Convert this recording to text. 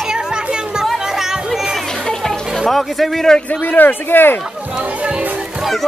Ayaw sanang mas marami. Oh, kisay winner, kisay winner. Sige.